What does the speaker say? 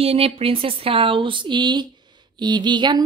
Viene Princess House y díganme.